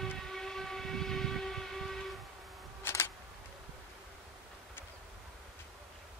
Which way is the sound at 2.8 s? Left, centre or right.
Left.